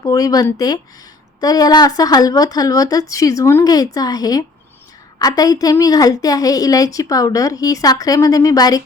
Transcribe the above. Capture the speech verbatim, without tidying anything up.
पोळी बनते. तर याला असं हलवत हलवतच शिजवून घ्यायचं आहे. आता इथे मी घालते आहे इलायची पावडर. ही साखरेमध्ये मी बारीक.